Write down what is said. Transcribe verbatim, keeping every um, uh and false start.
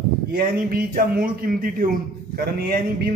ए आणि बी च्या मूळ किमती ठेवून, कारण ए आणि बी.